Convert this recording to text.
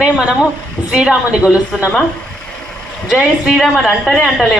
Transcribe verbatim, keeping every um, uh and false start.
మనము శ్రీరాముని కొలుస్తున్నామా? జై శ్రీరామ్ అని అంటేనే అంటలేము.